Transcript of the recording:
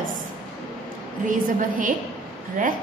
रे ज़बर है, रह।